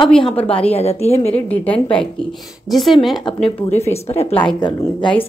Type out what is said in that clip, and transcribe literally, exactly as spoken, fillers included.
अब यहाँ पर बारी आ जाती है मेरे D ten pack की, जिसे मैं अपने पूरे फेस पर अप्लाई कर लूँगी। गाइस।